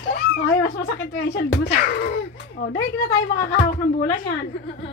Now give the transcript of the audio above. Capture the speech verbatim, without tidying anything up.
Okay, mas masakit pa yung shield mo sa... Oh, dahil na tayo makakahawak ng bola niyan.